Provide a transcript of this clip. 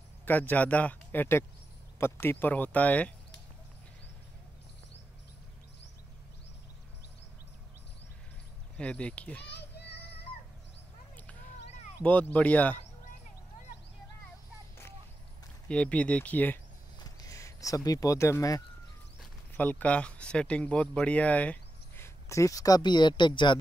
का ज़्यादा अटैक पत्ती पर होता है। ये देखिए बहुत बढ़िया। ये भी देखिए सभी पौधे में फल का सेटिंग बहुत बढ़िया है। थ्रिप्स का भी अटैक ज़्यादा।